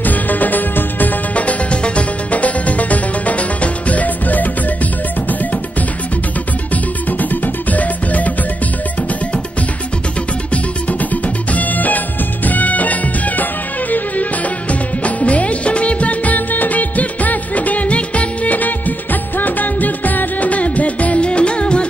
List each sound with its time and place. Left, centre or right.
0.0 s music: left
1.3 s music: left
6.7 s music: left
10.5 s music: left
14.7 s music of bollywood: left